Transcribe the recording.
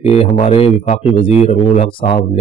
कि हमारे वफाकी वज़ीर अमीनुल हक साहब ने।